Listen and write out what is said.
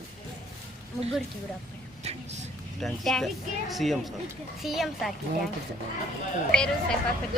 ముగ్గురికి కూడా. Thanks. CM sir. CM సార్కి thanks. పేరు సైఫా.